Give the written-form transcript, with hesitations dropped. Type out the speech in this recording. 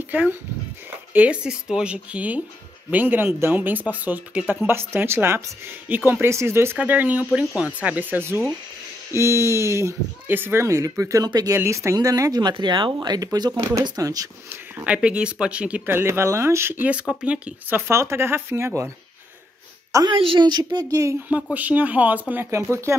Esse estojo aqui, bem grandão, bem espaçoso, porque tá com bastante lápis. E comprei esses dois caderninhos por enquanto, sabe? Esse azul e esse vermelho, porque eu não peguei a lista ainda, né, de material. Aí depois eu compro o restante. Aí peguei esse potinho aqui pra levar lanche e esse copinho aqui. Só falta a garrafinha agora. Ai, gente, peguei uma coxinha rosa pra minha cama, porque a